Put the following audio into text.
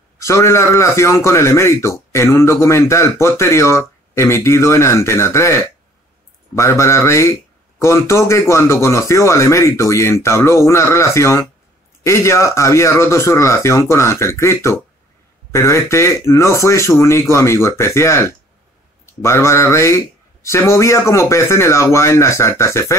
Sobre la relación con el emérito en un documental posterior emitido en Antena 3. Bárbara Rey contó que cuando conoció al emérito y entabló una relación, ella había roto su relación con Ángel Cristo, pero este no fue su único amigo especial. Bárbara Rey se movía como pez en el agua en las altas esferas.